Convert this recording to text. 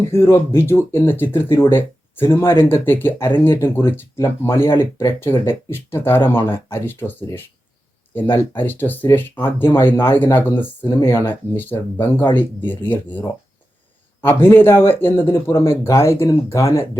Hero Biju എന്ന ചിത്രത്തിലൂടെ cinema രംഗത്തേക്ക് അരങ്ങേറ്റം കുറിച്ചിട്ടുള്ള മലയാളി പ്രേക്ഷകരുടെ ഇഷ്ടതാരമാണ് അരിസ്റ്റോ സുരേഷ്. എന്നാൽ അരിസ്റ്റോ സുരേഷ് ആദ്യമായി നായകനാകുന്ന സിനിമയാണ് Mister Bengali the real hero. അഭിനേതാവ് എന്നതിന് പുറമെ ഗായകനും ഗാന